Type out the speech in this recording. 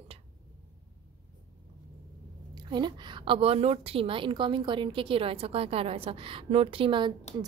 हैन। अब नोड 3 मा इन्कमिङ करेन्ट के के रहेछ, कहाँ कहाँ रहेछ? नोड 3 मा।